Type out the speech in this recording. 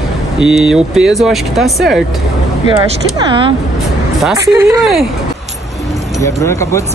E o peso eu acho que tá certo. Eu acho que não. Tá sim, ué. E a Bruna acabou de